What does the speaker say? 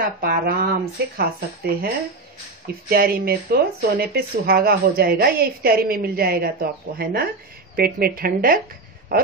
आप आराम से खा सकते हैं। इफ्तारी में तो सोने पे सुहागा हो जाएगा, ये इफ्तारी में मिल जाएगा तो आपको, है ना, पेट में ठंडक। और।